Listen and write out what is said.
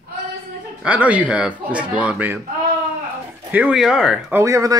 I know you have, this blonde man. Here we are. Oh, we have a nice.